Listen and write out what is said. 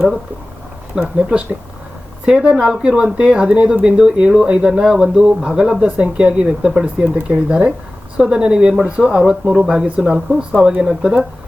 60. ನಾಲ್ಕನೇ ಪ್ರಶ್ನೆ, ಛೇದ 4 ಇರುವಂತೆ 15.75ನ್ನು ಒಂದು ಭಾಗಲಬ್ಧ ಸಂಖ್ಯೆಯಾಗಿ ವ್ಯಕ್ತಪಡಿಸಿ ಅಂತ ಕೇಳಿದ್ದಾರೆ. ಸೊ ಅದನ್ನು ನೀವು ಏನು ಮಾಡಿಸು? 63 ಭಾಗಿಸು 4. ಸೊ ಅವಾಗ ಏನಾಗ್ತದೆ?